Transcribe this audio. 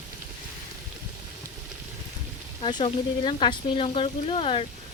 আর সঙ্গে দিয়ে দিলাম কাশ্মীরি লঙ্কারগুলো আর।